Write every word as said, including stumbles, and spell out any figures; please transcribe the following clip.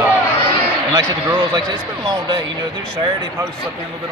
And like I said, the girls, like I said, it's been a long day. You know, their Saturday probably slept in a little bit.